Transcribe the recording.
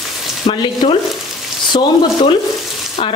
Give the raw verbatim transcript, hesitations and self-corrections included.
மல்லித்தூள், சோம்புத்தூள்.